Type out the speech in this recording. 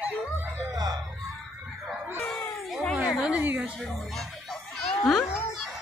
Oh, none of you guys heard me. Hmm?